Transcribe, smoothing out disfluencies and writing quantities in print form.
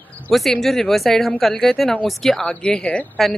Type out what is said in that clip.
वो सेम जो river side हम कल गए थे ना, उसके आगे है। एंड।